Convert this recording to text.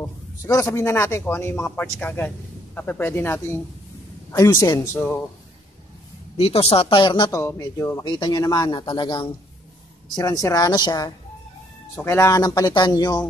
Siguro sabihin na natin kung ano yung mga parts kagad na pwede natin ayusin. So, dito sa tire na to, medyo makita nyo naman na talagang siran-sira na siya. So, kailangan ng palitan yung